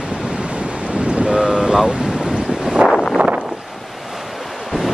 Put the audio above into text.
Ke laut.